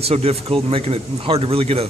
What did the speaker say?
So difficult and making it hard to really get a